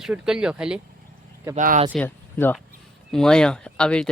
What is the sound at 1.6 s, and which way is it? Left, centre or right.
Speech, right.